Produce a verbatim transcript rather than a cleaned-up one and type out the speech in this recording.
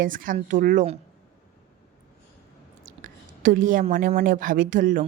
বেঞ্চখান তুললুং। তুলিয়া মনে মনে ভাবি ধরলুং।